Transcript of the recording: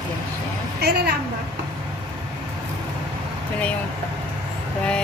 Yan siya. Ay, lalamba. Ito na yung